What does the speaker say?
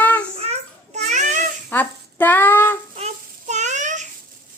అత్త.